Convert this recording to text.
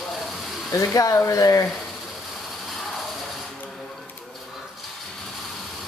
There's a guy over there.